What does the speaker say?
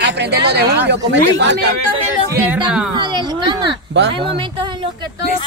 Aprender lo de Julio, comete falta. Hay momentos en los que estamos del cama. Hay momentos en los que todo.